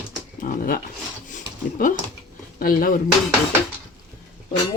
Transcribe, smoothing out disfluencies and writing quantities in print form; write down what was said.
அவ்வளோதான். இப்போ நல்லா ஒரு மூடி போட்டு ஒரு